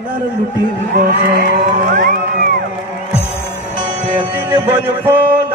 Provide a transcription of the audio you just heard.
ᱞᱩᱴᱤᱨ ᱜᱚᱦᱚ᱾ ᱯᱮ ᱫᱤᱱ ᱵᱚᱧ ᱯᱷᱳᱱ᱾